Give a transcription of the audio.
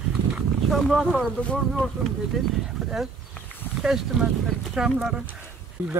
Çamlar vardı, görmüyorsun dedi. Biraz kestim ben çamları.